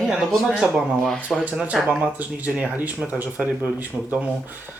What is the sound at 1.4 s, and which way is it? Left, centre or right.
A man's voice, centre.